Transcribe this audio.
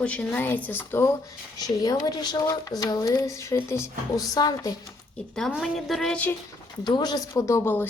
Починається з того, що я вирішила залишитись у Санти. І там мені, до речі, дуже сподобалось.